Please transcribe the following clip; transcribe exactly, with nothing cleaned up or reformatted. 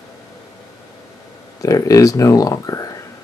There is no longer.